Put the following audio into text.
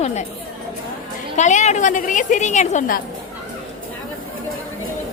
சொன்னேன். கல்யாணம் வீட்டுக்கு வந்துக்கிறீங்க சிரிங்கன்னு சொன்னார்.